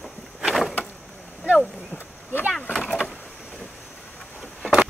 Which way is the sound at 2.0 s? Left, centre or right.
Left.